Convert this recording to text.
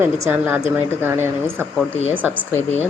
എന്റെ ചാനൽ ആദ്യമായിട്ട് കാണുകയാണെങ്കിൽ സപ്പോർട്ട് ചെയ്യുക, സബ്സ്ക്രൈബ് ചെയ്യുക.